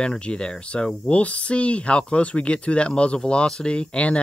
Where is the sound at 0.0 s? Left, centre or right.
Centre.